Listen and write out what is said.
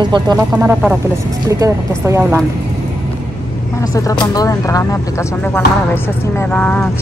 Les volteo la cámara para que les explique de lo que estoy hablando. Bueno, estoy tratando de entrar a mi aplicación de Walmart a ver si así me da.